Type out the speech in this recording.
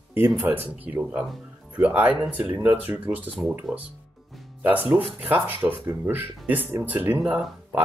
ebenfalls in Kilogramm, für einen Zylinderzyklus des Motors. Das Luft-Kraftstoff-Gemisch ist im Zylinder bei